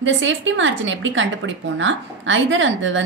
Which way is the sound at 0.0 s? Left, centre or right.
Right.